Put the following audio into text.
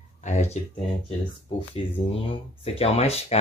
Aí aqui tem aqueles puffzinho. Isso aqui é uma escada.